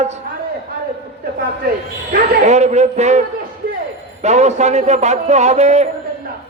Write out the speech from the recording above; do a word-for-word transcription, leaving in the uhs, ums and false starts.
হারে হারে বুঝতে পারছে। এর বিরুদ্ধে ব্যবস্থা নিতে বাধ্য হবে।